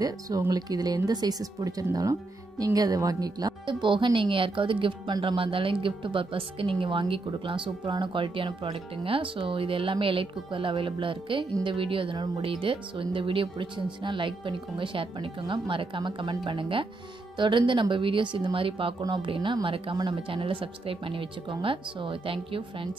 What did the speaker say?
So உங்களுக்கு இதில் எந்த சைஸஸ் பிடிச்சிருந்தாலும் நீங்கள் அதை வாங்கிக்கலாம். இது போக நீங்கள் யாருக்காவது கிஃப்ட் பண்ணுற மாதிரி இருந்தாலும் கிஃப்ட் பர்பஸ்க்கு நீங்கள் வாங்கி கொடுக்கலாம். சூப்பரான குவாலிட்டியான ப்ராடக்ட்டுங்க. ஸோ இது எல்லாமே எலைட் குக்கரில் அவைலபிளாக இருக்குது. இந்த வீடியோ அதனால் முடியுது. ஸோ இந்த வீடியோ பிடிச்சிருந்துச்சுன்னா லைக் பண்ணிக்கோங்க, ஷேர் பண்ணிக்கோங்க, மறக்காமல் கமெண்ட் பண்ணுங்கள். தொடர்ந்து நம்ம வீடியோஸ் இந்த மாதிரி பார்க்கணும் அப்படின்னா மறக்காமல் நம்ம சேனலை சப்ஸ்கிரைப் பண்ணி வச்சுக்கோங்க. So thank you friends.